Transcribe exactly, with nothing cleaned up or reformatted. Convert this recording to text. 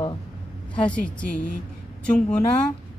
살 수 있지. 중부나.